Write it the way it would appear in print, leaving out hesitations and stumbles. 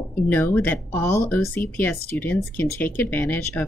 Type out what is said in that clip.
Know that all OCPS students can take advantage of